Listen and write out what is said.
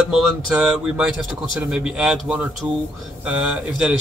That moment we might have to consider maybe add one or two if that is.